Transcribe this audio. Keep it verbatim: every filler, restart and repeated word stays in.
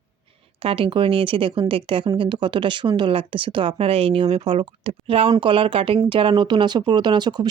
Cutting করে নিয়েছি। দেখুন দেখতে এখন কিন্তু কতটা সুন্দর লাগতেছে। তো আপনারা এই নিয়মে ফলো করতে পারেন। রাউন্ড কলার কাটিং যারা নতুন আছো, পুরাতন আছো, খুব।